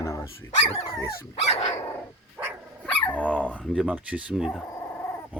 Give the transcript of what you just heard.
나갈 수 있도록 하겠습니다. 아, 이제 막 짓습니다.